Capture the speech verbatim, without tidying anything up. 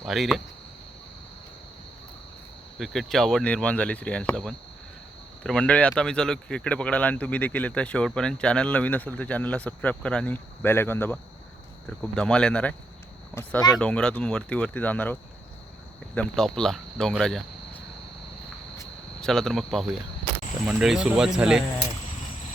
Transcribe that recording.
भारी रे, क्रिकेटची आवड निर्माण झाली श्रेयांशला पण. तर मंडळी, आता मी चालू खेकडे पकडायला आणि तुम्ही देखील येता शेवटपर्यंत. चॅनल नवीन असेल तर चॅनलला सबस्क्राईब करा आणि बेल आयकॉन दाबा. तर खूप धमाल येणार आहे. मस्त असं डोंगरातून वरती वरती जाणार आहोत, एकदम टॉपला डोंगराच्या. चला तर मग पाहूया. तर मंडळी, सुरुवात झाली.